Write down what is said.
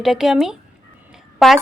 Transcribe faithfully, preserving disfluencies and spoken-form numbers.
এটাকে আমি পাঁচ।